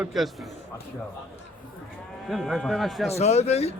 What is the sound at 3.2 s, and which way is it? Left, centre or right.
Speech, left.